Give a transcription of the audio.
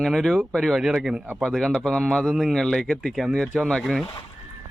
അങ്ങനെ ഒരു പരിപാടി നടക്കുകയാണ്. അപ്പോൾ അത് കണ്ടപ്പോൾ നമ്മ അത് നിങ്ങളിലേക്ക് എത്തിക്കാമെന്ന് വിചാരിച്ച് വന്നാക്കണേ.